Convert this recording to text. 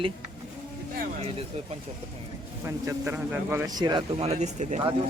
75,000. बघा, शिरा तुम्हाला दिसते ते.